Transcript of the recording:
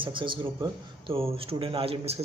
Success group. तो student, आज हम डिस्कस